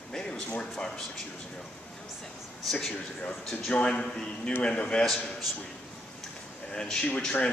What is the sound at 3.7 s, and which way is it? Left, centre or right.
Speech, centre.